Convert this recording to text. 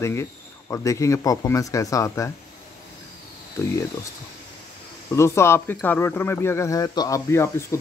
देंगे और देखेंगे परफॉर्मेंस कैसा आता है। तो ये दोस्तों, आपके कार्बोरेटर में भी अगर है तो आप भी इसको।